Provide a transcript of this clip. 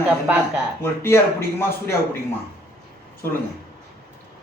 பாக்கா. உங்களுக்கு டிஆர் பிடிக்குமா, சூர்யாவை பிடிக்குமா சொல்லுங்கள்.